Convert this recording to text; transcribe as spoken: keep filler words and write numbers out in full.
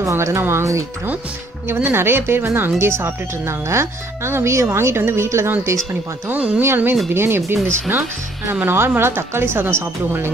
வாங்குறதுனா வாங்கிக்கிறோம். இங்கே வந்து நிறைய பேர் வந்து அங்கேயே சாப்பிட்டுட்டு இருந்தாங்க. நாங்கள் வீ வாங்கிட்டு வந்து வீட்டில் தான் வந்து டேஸ்ட் பண்ணி பார்த்தோம். உண்மையாலுமே இந்த பிரியாணி எப்படி இருந்துச்சுன்னா, நம்ம நார்மலாக தக்காளி சாதம் சாப்பிடுவோம் இல்லைங்களா?